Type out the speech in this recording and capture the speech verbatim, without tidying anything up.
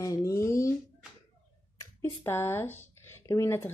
ثاني pistache، لوينات.